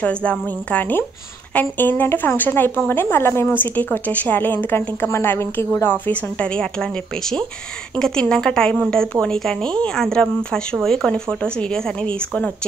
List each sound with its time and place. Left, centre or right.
0.0 s a woman's voice: centre; by 6.1 s left
6.4 s a woman's voice: centre